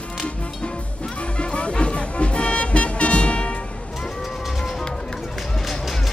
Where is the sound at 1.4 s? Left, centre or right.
Left.